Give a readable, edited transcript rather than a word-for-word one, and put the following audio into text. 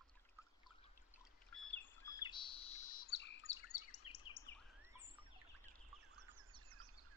(no speech)